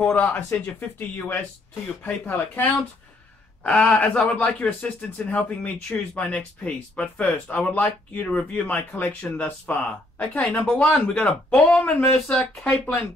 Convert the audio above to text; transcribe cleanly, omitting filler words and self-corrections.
I sent you 50 US to your PayPal account, as I would like your assistance in helping me choose my next piece. But first, I would like you to review my collection thus far. Okay, number one, we got a Baum and Mercer Capeland